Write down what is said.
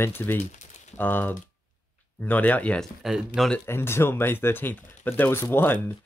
Meant to be not out yet, not until May 13th. But there was one.